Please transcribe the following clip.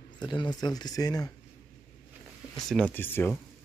So dem nuh sell tissue, yuh know. I see no tissue.